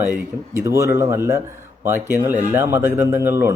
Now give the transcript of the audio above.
ആയിരിക്കും. ഇതുപോലുള്ള നല്ല വാക്യങ്ങൾ എല്ലാ മതഗ്രന്ഥങ്ങളിലും.